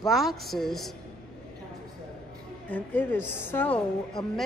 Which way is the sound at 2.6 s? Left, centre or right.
Centre.